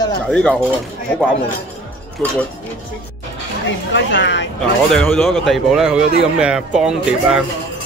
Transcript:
嗱，呢嚿好啊，好飽滿，good good。唔該晒。嗱，我哋去到一個地步咧，去咗啲咁嘅方碟咧。